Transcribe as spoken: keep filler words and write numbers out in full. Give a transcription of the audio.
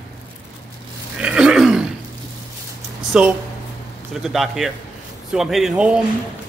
So, it's a little dark here. So I'm heading home.